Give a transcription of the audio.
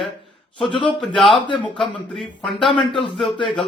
سو جدوں پنجاب دے مکھ منتری فنڈامینٹلز دے اتے غلط